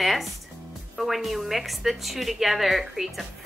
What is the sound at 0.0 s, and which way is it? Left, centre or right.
Music, centre.